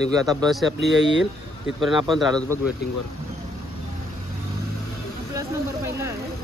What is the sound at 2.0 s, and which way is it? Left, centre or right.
Speech, centre.